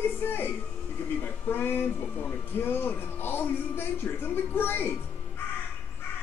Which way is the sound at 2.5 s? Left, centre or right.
Left.